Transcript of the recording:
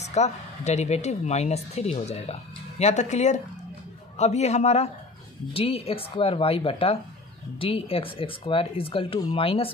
का डेरिवेटिव -3 हो जाएगा। यहाँ तक क्लियर। अब ये हमारा D x square Y बटा d x x square is equal to minus।